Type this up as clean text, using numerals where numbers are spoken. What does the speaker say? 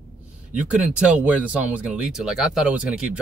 You couldn't tell where the song was gonna lead to. Like, I thought it was gonna keep